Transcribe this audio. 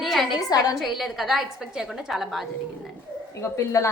And expect చేయలేదు కదా, expect చేయకుండా చాలా బాగా జరిగిందండి. ఇక పిల్లలు.